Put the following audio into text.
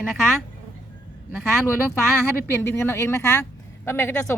นะคะ นะคะรวยล้นฟ้าให้ไปเปลี่ยนดินกันเอาเองนะคะป้าแมวก็จะส่ง